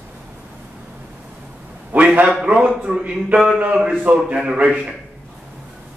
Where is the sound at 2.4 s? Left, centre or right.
Centre.